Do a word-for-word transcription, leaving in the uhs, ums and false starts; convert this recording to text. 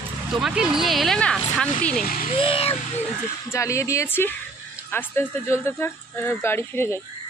তোমাকে নিয়ে এলে না শান্তি নেই। জ্বালিয়ে দিয়েছি, আস্তে আস্তে জ্বলতে থাক, বাড়ি ফিরে যাই।